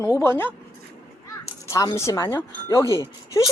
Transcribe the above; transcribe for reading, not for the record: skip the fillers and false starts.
5번이요? 잠시만요. 여기 휴식.